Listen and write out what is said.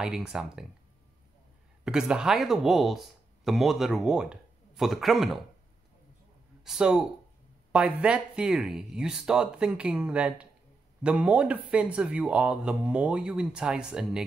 Hiding something. Because the higher the walls, the more the reward for the criminal. So by that theory, you start thinking that the more defensive you are, the more you entice a negative.